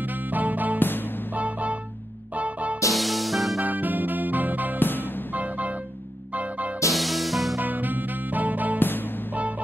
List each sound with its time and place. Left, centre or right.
0.0 s music: right
0.7 s music: left
1.3 s music: right
2.9 s music: centre
3.6 s music: right
4.7 s music: left
5.3 s music: right
6.9 s music: centre
7.6 s music: right
8.7 s music: left